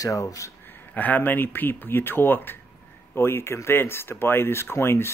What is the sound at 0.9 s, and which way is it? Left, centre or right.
Speech, left.